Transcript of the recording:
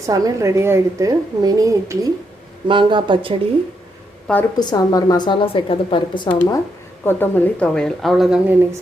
சமையல் ready ஆகிடுத்து. Mini idli, மாங்காய் பச்சடி, பருப்பு சாம்பார், மசாலா சேர்க்காத பருப்பு சாம்பார், கொத்தமல்லி துவையல். அவ்வளோதாங்க இன்றைக்கி.